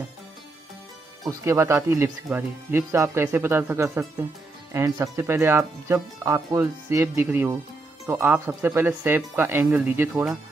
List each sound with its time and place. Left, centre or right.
1.2 s speech: centre